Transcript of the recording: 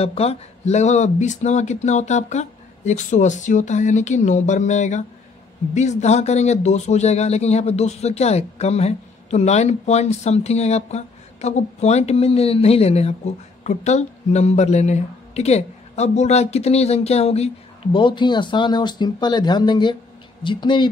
आपका लगभग 20 नवा कितना होता है आपका 180 होता है, यानी कि 9 बार में आएगा। 20 दहा करेंगे 200 हो जाएगा, लेकिन यहाँ पे 200 से क्या है कम है, तो 9 पॉइंट समथिंग आएगा आपका। तो आपको पॉइंट में नहीं लेने हैं, आपको टोटल नंबर लेने हैं, ठीक है। अब बोल रहा है कितनी संख्या होगी, तो बहुत ही आसान है और सिंपल है, ध्यान देंगे। जितने भी